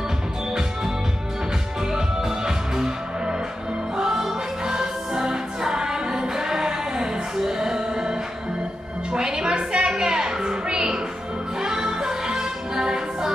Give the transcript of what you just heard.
20 more seconds. Breathe.